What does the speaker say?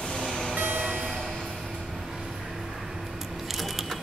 (no speech)